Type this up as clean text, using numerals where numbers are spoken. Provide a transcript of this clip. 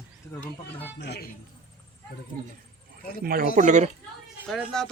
तिकडे कोण पकडत नाही. माझ्या पडलं कर. तळ्यातला.